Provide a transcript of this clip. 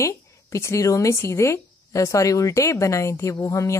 पिछली रो में सीधे सॉरी उल्टे बनाए थे, वो हम।